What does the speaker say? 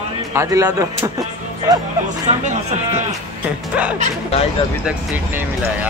हाथ हिला दो। गाइस अभी तक सीट नहीं मिला है।